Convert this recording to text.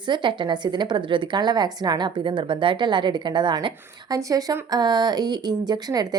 Tetanus ഇതിനെ പ്രതിരോധിക്കാനുള്ള വാക്സിനാണ്. അപ്പോൾ ഇത് നിർബന്ധമായിട്ട് എല്ലാവരും എടുക്കേണ്ടതാണ്. അതിനുശേഷം ഈ ഇഞ്ചക്ഷൻ എടുത്ത.